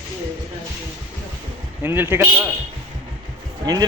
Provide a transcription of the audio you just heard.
Engine ঠিক আছে? Engine.